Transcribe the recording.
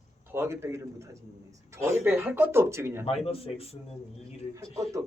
더하기 빼기를 못하지, 니네. 더하기 빼기 할 것도 없지 그냥. 마이너스 x는 2를 할 것도.